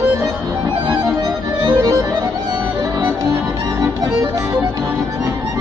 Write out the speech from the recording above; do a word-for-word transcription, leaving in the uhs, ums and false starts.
(no speech)